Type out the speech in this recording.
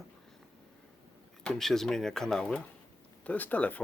I tym się zmienia kanały. To jest telefon.